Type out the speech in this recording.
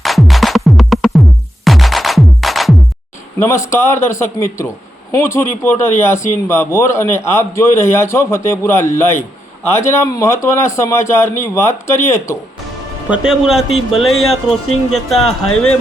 નમસ્કાર દર્શક મિત્રો, હું છું રિપોર્ટર યાસીન ભાભોર અને આપ જોઈ રહ્યા છો ફતેપુરા લાઈવ. આજના મહત્વના સમાચારની વાત કરીએ તો ફતેપુરાથી બલૈયા ક્રોસિંગ જતા હાઈવે.